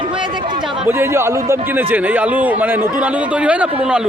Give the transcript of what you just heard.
বলছি এই যে আলুর দম কিনেছেন, এই আলু মানে নতুন আলু তো তৈরি হয় না পুরোনো আলু?